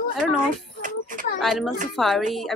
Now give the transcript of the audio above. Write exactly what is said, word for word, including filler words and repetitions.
I don't know if animal safari.